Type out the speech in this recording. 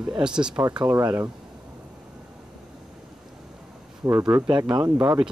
Estes Park, Colorado, for Brokeback Mountain Barbecue.